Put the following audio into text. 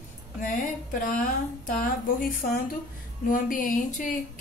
né, para estar borrifando no ambiente.